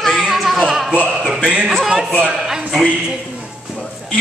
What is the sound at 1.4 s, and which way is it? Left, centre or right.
Speech, centre.